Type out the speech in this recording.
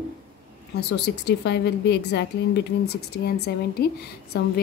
So 65 will be exactly in between 60 and 70, somewhere.